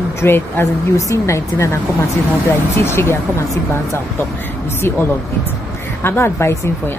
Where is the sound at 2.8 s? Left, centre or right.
Left.